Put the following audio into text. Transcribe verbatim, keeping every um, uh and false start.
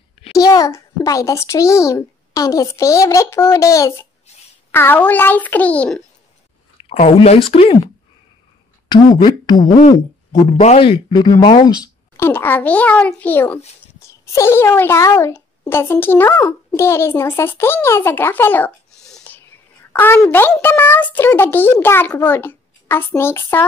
Here by the stream, and his favorite food is owl ice cream. Owl ice cream? Too wit, too woo. Goodbye, little mouse. And away Owl flew. Silly old owl, doesn't he know there is no such thing as a Gruffalo? On went the mouse through the deep dark wood. A snake saw